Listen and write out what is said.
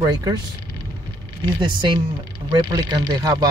Breakers. This is the same replica they have.